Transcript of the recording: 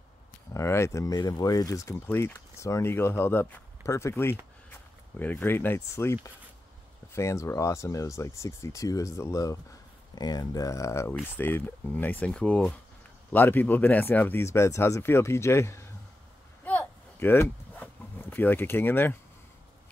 All right, the maiden voyage is complete. Soaring Eagle held up perfectly. We had a great night's sleep. The fans were awesome. It was like 62 as the low, and we stayed nice and cool. A lot of people have been asking about these beds. How's it feel, PJ? Good. Good? You feel like a king in there?